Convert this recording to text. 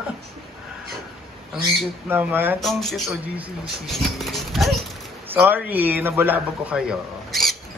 Ang cute naman. Ang cute o GCC. Ay! Sorry, nabulabog ko kayo.